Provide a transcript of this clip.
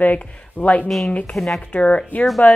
Lightning connector earbuds.